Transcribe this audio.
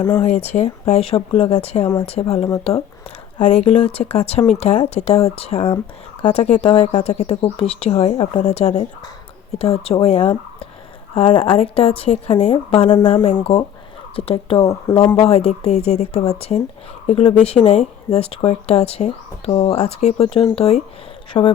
হয়েছে, প্রায় সবগুলো গাছে আম আছে ভালো মতো। আর এগুলো হচ্ছে কাঁচা মিঠা, যেটা হচ্ছে আম কাঁচা খেতে হয়, কাঁচা খেতে খুব মিষ্টি হয়, আপনারা জানেন। এটা হচ্ছে ওই আম। আর আরেকটা আছে এখানে বানানা ম্যাঙ্গো, যেটা একটু লম্বা হয় দেখতে, এই যে দেখতে পাচ্ছেন। এগুলো বেশি নাই, জাস্ট কয়েকটা আছে। তো আজকে এই পর্যন্তই, সবাই।